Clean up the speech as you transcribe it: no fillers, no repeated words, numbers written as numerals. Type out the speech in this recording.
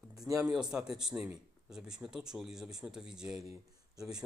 Dniami ostatecznymi, żebyśmy to czuli, żebyśmy to widzieli, żebyśmy